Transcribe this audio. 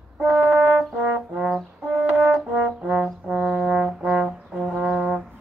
(no speech)